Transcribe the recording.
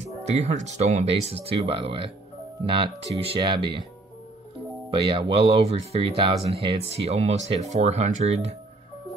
300 stolen bases too, by the way. Not too shabby. But yeah, well over 3,000 hits. He almost hit 400.